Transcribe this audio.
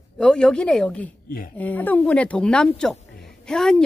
여기네, 여기. 예. 하동군의 동남쪽 해안.